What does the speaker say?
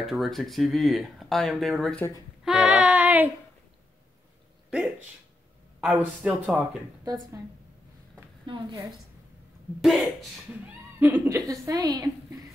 To Rychtik TV. I am David Rychtik. Hi! Bitch! I was still talking. That's fine. No one cares. Bitch! Just saying.